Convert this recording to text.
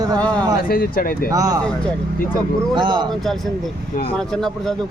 Message ఇచ్చాడు అయితే. ఇచ్చాడు. ఒక గురువుని గౌరవించాల్సింది. మనం చిన్నప్పుడు చదువు.